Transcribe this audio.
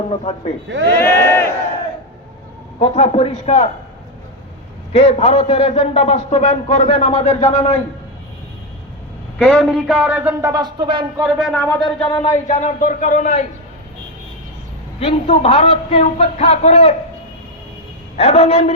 জন্য থাকবে। কথা পরিষ্কার। কে ভারতের এজেন্ডা বাস্তবায়ন করবেন আমাদের জানা নাই, কে আমেরিকার এজেন্ডা বাস্তবায়ন করবেন আমাদের জানা নাই, জানার দরকারও নাই। কিন্তু ভারতকে উপেক্ষা করে এবং।